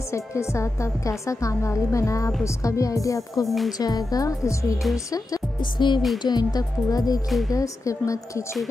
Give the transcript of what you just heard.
Set के साथ आप कैसा कानवाली बनाएं, आप उसका भी आइडिया आपको मिल जाएगा इस वीडियो से। इसलिए वीडियो एंड तक पूरा देखिएगा, स्किप मत कीजिएगा।